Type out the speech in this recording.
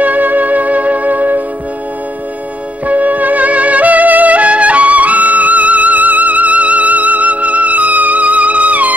(no speech)